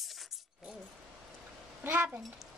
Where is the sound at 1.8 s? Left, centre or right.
Right.